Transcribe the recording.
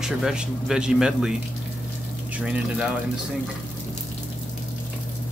Veggie medley, draining it out in the sink.